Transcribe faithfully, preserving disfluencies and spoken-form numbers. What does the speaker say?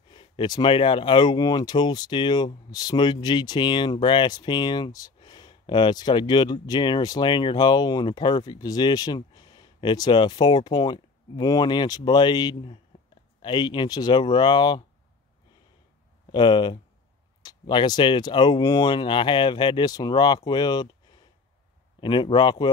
It's made out of oh one tool steel, smooth G ten, brass pins. Uh, it's got a good generous lanyard hole in a perfect position. It's a four point one inch blade, eight inches overall. Uh, like I said, it's oh one. I have had this one Rockwelled, and it Rockwell.